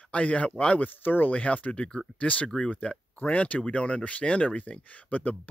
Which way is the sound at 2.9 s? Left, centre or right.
Left.